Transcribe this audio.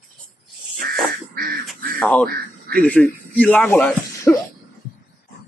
然后这个是一拉过来。